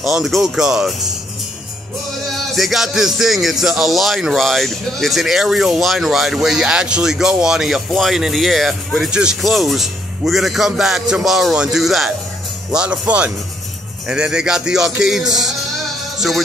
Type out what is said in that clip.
On the go-karts. They got this thing, it's a line ride. It's an aerial line ride where you actually go on and you're flying in the air, but it just closed. We're gonna come back tomorrow and do that. A lot of fun. And then they got the arcades. So we're